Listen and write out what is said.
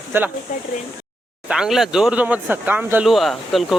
चला. ट्रेन. चांगला जोर जोमात काम चालू आहे. कणकवली.